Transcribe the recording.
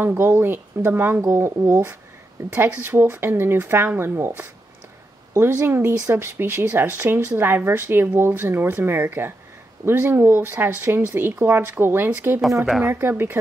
The Mongol wolf, the Texas wolf, and the Newfoundland wolf. Losing these subspecies has changed the diversity of wolves in North America. Losing wolves has changed the ecological landscape in North America because